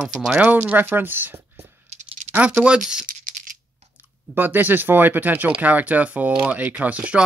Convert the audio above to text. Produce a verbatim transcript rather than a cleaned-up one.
For my own reference afterwards. But this is for a potential character for a Curse of Strahd.